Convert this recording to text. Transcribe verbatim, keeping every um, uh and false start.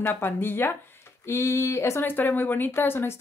Una pandilla. Y es una historia muy bonita, es una historia.